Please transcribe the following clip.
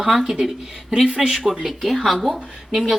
ಹಾಕಿದ್ದೇವೆ ರಿಫ್ರೆಶ್ ಕೊಡಲಿಕ್ಕೆ ಹಾಗೂ ನಿಮಗೆ.